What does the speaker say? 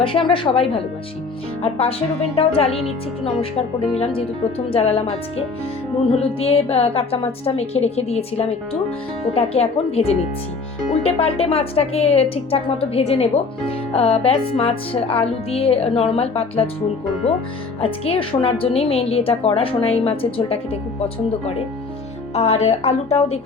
আমরা সবাই ভালোবাসি। আর পাশের ওভেনটাও জ্বালিয়ে নিচ্ছি, একটু নমস্কার করে নিলাম, যেহেতু প্রথম জ্বালালাম আজকে। নুন হলুদ দিয়ে কাতলা মাছটা মেখে রেখে দিয়েছিলাম একটু, ওটাকে এখন ভেজে নিচ্ছি। উল্টে পাল্টে মাছটাকে ঠিকঠাক মতো ভেজে নেব। ব্যাস, মাছ আলু দিয়ে নর্মাল পাতলা ঝোল করব আজকে। সোনার জন্যই মেইনলি এটা করা, সোনা এই মাছের ঝোলটা খেতে খুব পছন্দ করে। আর আলুটাও দেখুন।